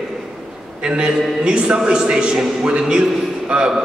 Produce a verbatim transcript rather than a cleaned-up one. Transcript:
In the new subway station where the new uh,